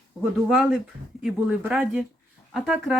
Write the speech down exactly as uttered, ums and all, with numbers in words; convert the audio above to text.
Годували б і були б раді. А так.